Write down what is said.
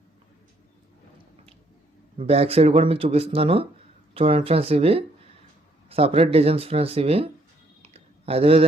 Back side కూడా మీకు చూపిస్తున్నాను చూడండి ఫ్రెండ్స్. ఇవి separate designs friends ఇవి. అదేవిధంగా.